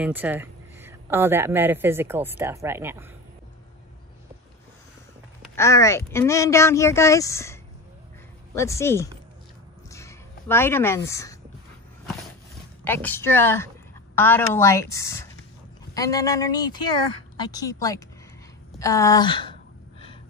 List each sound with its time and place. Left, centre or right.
0.0 s speech: centre
5.6 s speech: centre
8.5 s speech: centre
9.8 s a sound: centre
12.8 s speech: centre